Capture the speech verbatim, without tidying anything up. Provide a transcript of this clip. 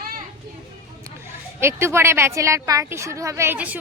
একটু পরে bachelor party শুরু হবে। এই যে।